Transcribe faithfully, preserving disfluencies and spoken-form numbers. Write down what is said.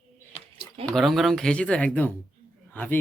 গরম গরম খেয়েছি তো একদম হাঁপিয়ে।